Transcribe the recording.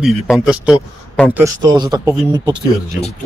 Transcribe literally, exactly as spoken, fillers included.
Pan też to, pan też to, że tak powiem, mi potwierdził.